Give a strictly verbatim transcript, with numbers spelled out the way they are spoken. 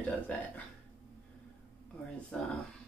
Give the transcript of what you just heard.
Does that. Or is uh.